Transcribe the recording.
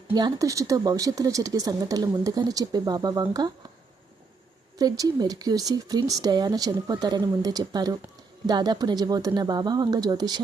జ్ఞానదృష్టితో భవిష్యత్తులో జరిగే సంఘటనలు ముందుగానే చెప్పే బాబా వంగ Freddie Mercury, prince Diana చనిపోతారని ముందే చెప్పారు. దాదాపు నిజమవుతున్న బాబా వంగ జ్యోతిష్య.